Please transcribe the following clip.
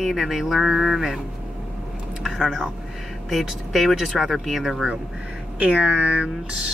And they learn, and I don't know. They would just rather be in the room. And